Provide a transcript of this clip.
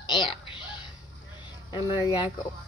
Ja. En maar jij.